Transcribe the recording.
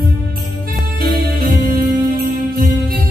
(no speech)